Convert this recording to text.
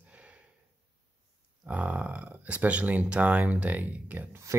Especially in time, they get